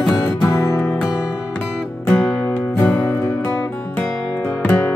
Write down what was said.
(no speech)